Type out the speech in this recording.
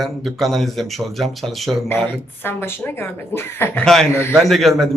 Dükkandan izlemiş olacağım. Çalışıyorum malum. Evet, sen başını görmedin. Aynen. Ben de görmedim.